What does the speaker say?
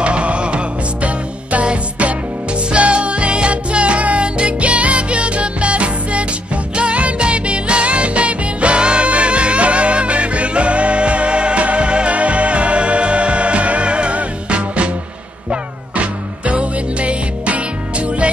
Step by step, slowly I turn to give you the message. Learn, baby, learn, baby, learn, baby, learn, baby, learn. Though it may be too late.